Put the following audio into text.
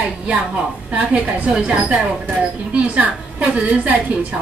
一样哈，大家可以感受一下，在我们的平地上，或者是在铁桥。